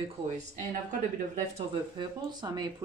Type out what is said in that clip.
Turquoise. And I've got a bit of leftover purple, so I may put